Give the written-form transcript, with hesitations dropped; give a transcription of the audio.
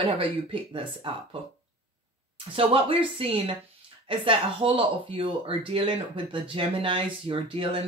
Whenever you pick this up. So what we're seeing is that a whole lot of you are dealing with the Geminis. You're dealing